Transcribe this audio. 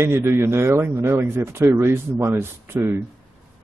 Then you do your knurling. The knurling's there for two reasons. One is to